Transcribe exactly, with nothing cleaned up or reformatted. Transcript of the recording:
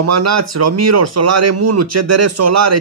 Romanați, Romiror, Solar M unu, C D R Solare.